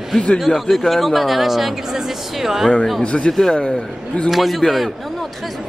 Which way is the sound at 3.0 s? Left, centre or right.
Left.